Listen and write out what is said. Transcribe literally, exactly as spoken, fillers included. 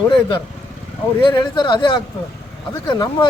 ಅವರೇ ಇದ್ದಾರೆ. ಅವ್ರು ಏನು ಹೇಳಿದ್ದಾರೆ ಅದೇ ಆಗ್ತದೆ. ಅದಕ್ಕೆ ನಮ್ಮ.